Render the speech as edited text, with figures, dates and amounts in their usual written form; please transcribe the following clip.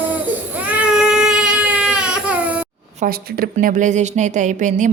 First trip nebulisation అయితే అయిపోయింది.